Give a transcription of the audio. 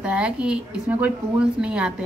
है कि इसमें कोई पूल्स नहीं आते।